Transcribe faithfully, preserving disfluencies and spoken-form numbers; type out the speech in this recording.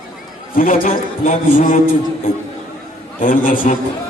ঠিক আছে, প্ল্যান শুরু হচ্ছে। টাইগার।